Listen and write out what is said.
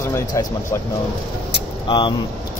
Doesn't really taste much like melon.